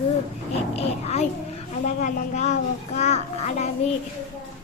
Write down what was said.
అనగనగా ఒక అడవి.